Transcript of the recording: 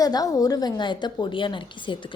அடுத்ததாக ஒரு வெங்காயத்தை பொடியாக நறுக்கி சேர்த்துக்கலாம்.